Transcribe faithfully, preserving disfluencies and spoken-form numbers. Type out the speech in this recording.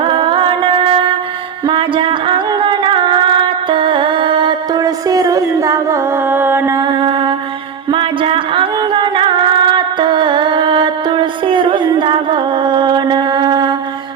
माझ्या अंगणात तुळसी वृंदावन, माझ्या अंगणात तुळसी वृंदावन.